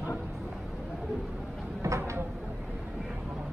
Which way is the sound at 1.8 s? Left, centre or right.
Right.